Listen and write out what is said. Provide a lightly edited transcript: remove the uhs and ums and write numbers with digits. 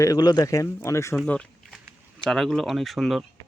এগুলো দেখেন অনেক সুন্দর, চারাগুলো অনেক সুন্দর।